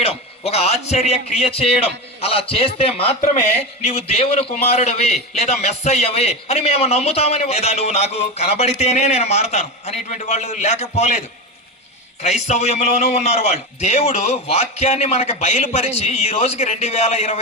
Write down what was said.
ఒక ఆశ్చర్య క్రియ చేయడం, అలా చేస్తే మాత్రమే నీవు దేవుని కుమారుడివి లేదా మెస్సయ్యవి అని మేము నమ్ముతామని, లేదా నువ్వు నాకు కనబడితేనే నేను మారతాను అనేటువంటి వాళ్ళు లేకపోలేదు. క్రైస్తవ్యంలోనూ ఉన్నారు వాళ్ళు. దేవుడు వాక్యాన్ని మనకి బయలుపరిచి ఈ రోజుకి 2020.